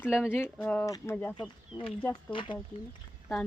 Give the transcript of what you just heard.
म्हणजे असं जास्त उतरते ना. ताण.